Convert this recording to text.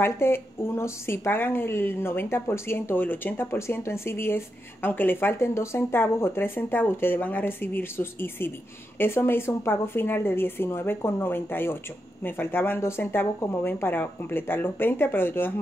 Falte unos, si pagan el 90% o el 80% en CVS, aunque le falten 2 centavos o 3 centavos, ustedes van a recibir sus ECB. Eso me hizo un pago final de $19.98. Me faltaban 2 centavos, como ven, para completar los 20, pero de todas